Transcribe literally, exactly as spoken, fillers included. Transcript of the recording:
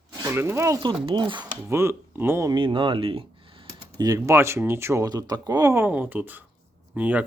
Колінвал тут був в номіналі. Як бачимо, нічого тут такого, отут ніяк.